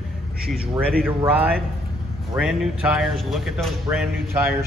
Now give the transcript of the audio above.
She's ready to ride. Brand new tires. Look at those brand new tires.